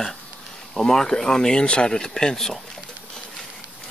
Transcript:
I'll mark it on the inside with a pencil.